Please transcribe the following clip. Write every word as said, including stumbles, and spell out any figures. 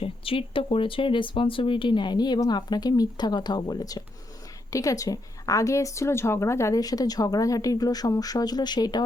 Cheat তো করেছে, responsibility নেয়নি এবং আপনাকে মিথ্যা কথাও বলেছে, ঠিক আছে? আগে এসেছিলো ঝগড়া, যাদের সাথে ঝগড়াঝাটিগুলো সমস্যা হয়েছিলো সেইটাও।